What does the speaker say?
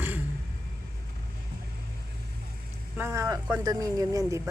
Mga condominium yan, di ba?